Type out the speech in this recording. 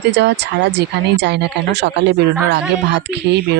যাওয়া ছাড়া যেখানেই যাই না কেন সকালে বেরোনোর আগে ভাত খেয়েই বেরোনো।